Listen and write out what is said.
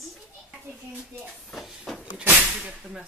I have to drink this. Okay, try not to get the mess.